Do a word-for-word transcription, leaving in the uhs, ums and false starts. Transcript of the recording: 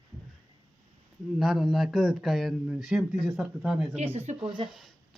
लहान नाही कळत काय, सेम तिच्यासारखंच आणायचं म्हणतात. केस सुकव जा.